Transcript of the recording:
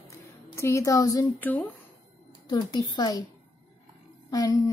3235 and